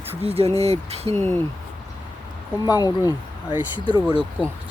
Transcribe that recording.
주기 전에 핀 꽃망울은 아예 시들어 버렸고.